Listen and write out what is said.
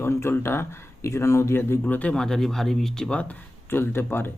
অঞ্চলটা কিছুটা নদীয়া দিকগুলোতে মাঝারি ভারী বৃষ্টিপাত চলতে পারে।